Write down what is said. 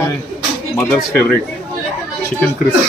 Mother's favourite chicken crisp.